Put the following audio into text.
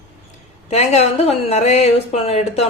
தேங்காய் வந்து கொஞ்சம் நிறைய யூஸ் பண்ண எடுத்தோம்.